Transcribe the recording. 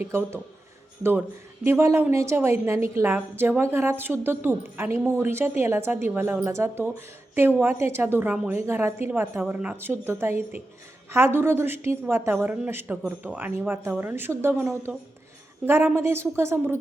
टिकवतो. 2. दिवा लावण्याच्या वैज्ञानिक लाभ. जेव्हा घरात शुद्ध तूप आणि मोहरीच्या तेलाचा दिवा लावला जातो, तेव्हा त्याच्या धुरामुळे घरातील वातावरणात शुद्धता येते. हा दूरदृष्टी वातावरण नष्ट करतो आणि वातावरण शुद्ध बनवतो. घरामध्ये सुख समृद्धी.